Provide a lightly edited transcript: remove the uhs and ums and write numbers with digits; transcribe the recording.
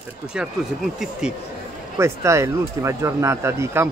Per cucinartusi.it questa è l'ultima giornata di